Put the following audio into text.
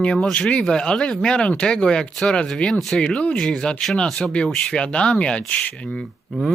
Niemożliwe, ale w miarę tego, jak coraz więcej ludzi zaczyna sobie uświadamiać.